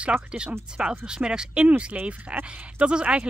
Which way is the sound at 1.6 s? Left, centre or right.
Right.